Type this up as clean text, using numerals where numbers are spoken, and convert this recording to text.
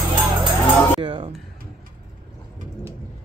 Yeah.